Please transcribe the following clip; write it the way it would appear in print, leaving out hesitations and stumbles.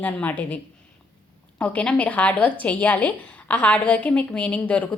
అనమాట ఇది. ఓకేనా? మీరు హార్డ్ వర్క్ చెయ్యాలి, ఆ హార్డ్ వర్క్కి మీకు మీనింగ్ దొరుకుతుంది.